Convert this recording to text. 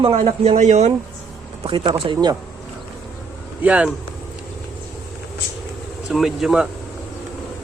Mga anak niya ngayon, pakita ko sa inyo. Yan. So medyo.